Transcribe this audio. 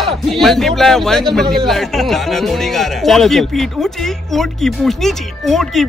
Multiply 1 multiply 2। गाना थोड़ी गा रहा है। ऊंट की पीठ ऊंची, ऊंट की पूंछ नीची, ऊंट की।